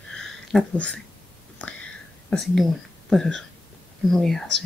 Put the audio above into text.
Las 12. Así que bueno, pues eso. No voy a hacer.